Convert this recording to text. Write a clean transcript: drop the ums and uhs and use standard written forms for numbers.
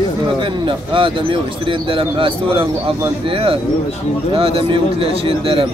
كما قلنا هذا 120 درهم مع سولانغ افانتير، هذا 130 درهم.